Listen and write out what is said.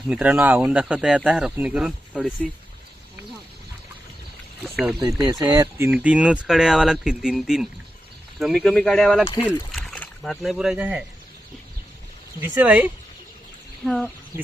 मित्रांनो, आवून दाखवत आहे आता रपणी करून थोडीशी. कसं होतं ते, असे तीन तीनच काड्या यावं लागतील, तीन तीन, कमी कमी काड्या यावं लागतील, भात नाही पुरायचं आहे. दिसे भाई? हो.